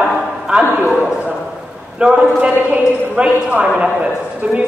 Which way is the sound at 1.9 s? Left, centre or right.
Right.